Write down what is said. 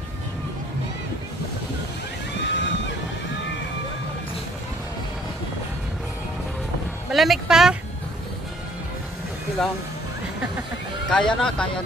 Malamig pa? Okay lang. Kaya na, kaya.